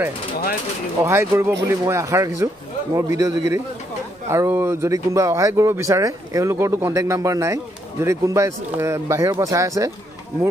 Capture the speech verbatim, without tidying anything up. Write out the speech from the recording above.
সহায় কৰিব বুলি মই আশা ৰাখিছোঁ মোৰ ভিডিঅ' যোগেদি। আৰু যদি কোনোবাই সহায় কৰিব বিচাৰে, এওঁলোকৰতো কণ্টেক্ট নাম্বাৰ নাই। যদি কোনোবাই বাহিৰৰ পৰা চাই আছে, মোৰ।